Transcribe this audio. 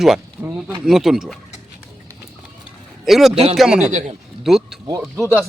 জোয়ান, নতুন জোয়ান। এগুলো দুধ কেমন হবে? দুধ। দুধ আছে।